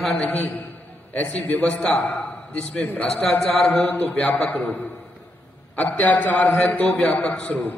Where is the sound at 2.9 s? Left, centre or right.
Left.